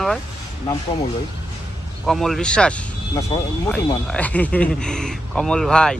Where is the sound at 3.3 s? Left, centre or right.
Centre.